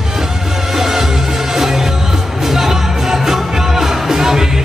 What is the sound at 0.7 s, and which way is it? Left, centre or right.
Music, centre.